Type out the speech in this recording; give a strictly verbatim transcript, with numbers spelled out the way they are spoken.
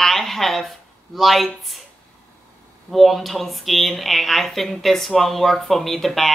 I have light warm tone skin and I think this one worked for me the best.